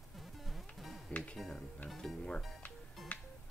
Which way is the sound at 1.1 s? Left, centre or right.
Left.